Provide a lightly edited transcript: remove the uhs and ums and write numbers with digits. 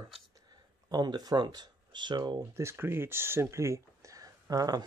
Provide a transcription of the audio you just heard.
On the front. So this creates simply